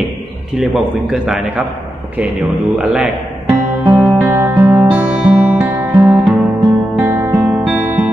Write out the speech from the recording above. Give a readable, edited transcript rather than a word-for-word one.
ที่เรียกว่า finger style นะครับ โอเค เดี๋ยวดูอันแรก